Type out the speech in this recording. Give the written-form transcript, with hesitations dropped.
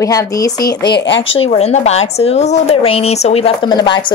We have these. See, they actually were in the box. It was a little bit rainy, so we left them in the box.